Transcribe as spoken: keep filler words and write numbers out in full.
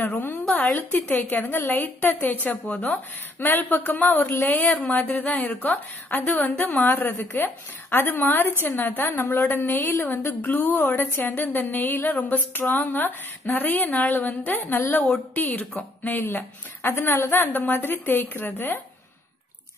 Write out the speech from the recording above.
ரொம்ப அழுத்தி தேய்க்காதுங்க, லைட்டா தேய்ச்சா போதும். மேல் பக்கமா ஒரு லேயர் மாதிரி தான் இருக்கும். அது வந்து மாறுறதுக்கு, அது மாறிச்சுன்னா தான் நம்மளோட நெயில் வந்து க்ளூவோட சேர்ந்து இந்த நெயில ரொம்ப ஸ்ட்ராங்கா நிறைய நாள் வந்து நல்லா ஒட்டி இருக்கும் நெயில்ல. அதனாலதான் அந்த மாதிரி தேய்க்கிறது.